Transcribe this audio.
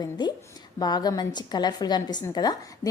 బాగా మంచి కలర్ఫుల్గా అనిపిస్తుంది కదా.